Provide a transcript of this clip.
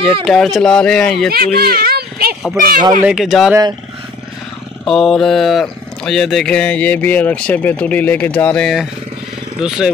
ये टायर चला रहे हैं, ये तुरी अपने घर लेके जा रहे हैं। और ये देखें, ये भी रिक्शे पे तुरी लेके जा रहे हैं। दूसरे।